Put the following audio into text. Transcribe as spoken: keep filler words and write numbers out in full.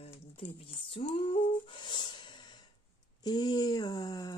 Des bisous. Et euh,